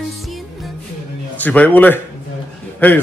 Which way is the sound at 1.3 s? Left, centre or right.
Centre.